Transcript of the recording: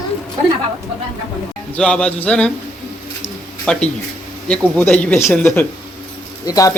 જો આ બાજુ છે ને પટી ગયું, એક ઊભું થઈ ગયું પેસેન્જર, એક આ.